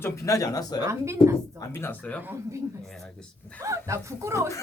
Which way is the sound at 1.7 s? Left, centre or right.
Left.